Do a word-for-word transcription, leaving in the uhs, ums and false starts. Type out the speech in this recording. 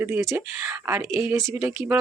দিয়েছে। আর এই রেসিপিটা কী বলো?